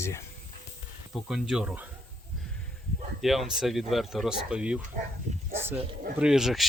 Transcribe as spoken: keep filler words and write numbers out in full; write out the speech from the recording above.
По кондьору. Я вам все відверто розповів. Це брижик.